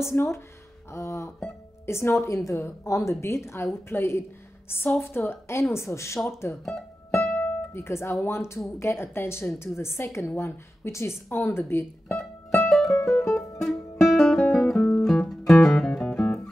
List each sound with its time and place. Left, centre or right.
0.0 s speech: left
2.2 s a woman's voice: left
6.6 s music: centre
7.2 s music: left
7.7 s speech: left
11.2 s a woman's voice: left
12.2 s music: centre